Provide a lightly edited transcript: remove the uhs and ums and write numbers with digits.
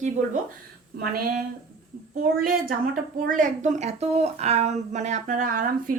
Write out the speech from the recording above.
কি বলবো, মানে পরলে, জামাটা পরলে একদম এত মানে আপনারা আরাম ফিল।